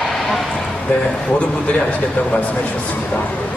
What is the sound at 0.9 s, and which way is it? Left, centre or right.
Speech, left.